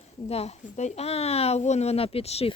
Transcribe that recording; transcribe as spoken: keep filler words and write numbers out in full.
Да, здай... А, вон вона під шиф.